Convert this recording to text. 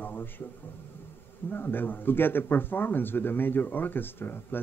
Scholarship? No, to get a performance with a major orchestra, plus.